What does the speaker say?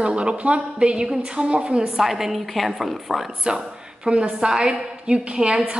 A little plump, that you can tell more from the side than you can from the front. So from the side, you can tell.